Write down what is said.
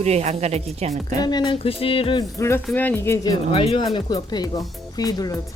안 가려지지 않을까요? 그러면은 글씨를 눌렀으면 이게 이제 완료하면 그 옆에 이거 V 눌러서.